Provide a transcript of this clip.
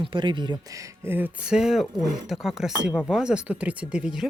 Перевірю. Це, ой, така красива ваза, 139 гривень.